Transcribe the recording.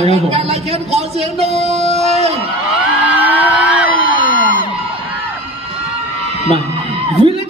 ครับผม แฟน LYKN ขอเสียงหน่อย มาวิล